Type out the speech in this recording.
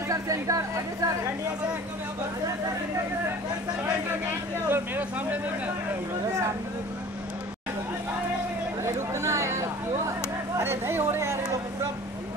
Sir centre, Ajay sir. मेरे सामने देखना। अरे रुकना यार, अरे नहीं हो रहे यार ये लोग पूरा।